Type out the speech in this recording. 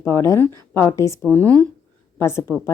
Powder, పావు tea spoon పసుపు.